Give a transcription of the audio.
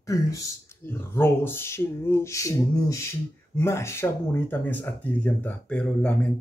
Pus, ros, Shinishi. Shinishi, masha bunita mes Atyrgium ta, pero.